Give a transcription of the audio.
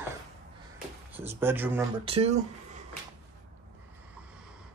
This is bedroom number 2.